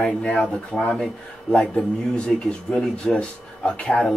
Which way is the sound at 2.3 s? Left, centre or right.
Centre.